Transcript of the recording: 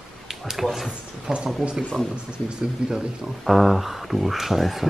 Was gibt's jetzt? Fasst noch groß nichts an, das ist ein bisschen widerlich noch. Ach du Scheiße.